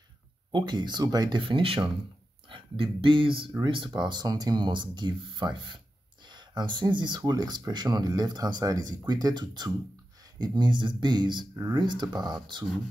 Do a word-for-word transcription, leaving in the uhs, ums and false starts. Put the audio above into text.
Okay, so by definition, the base raised to power something must give five. And since this whole expression on the left hand side is equated to two, it means this base raised to power two.